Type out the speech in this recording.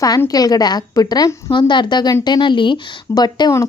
Fan ಕೆಳಗಡೆ ಹಾಕ್ಬಿಟ್ರೆ ಒಂದು ಅರ್ಧ ಗಂಟೆನಲ್ಲಿ ಬಟ್ಟೆ.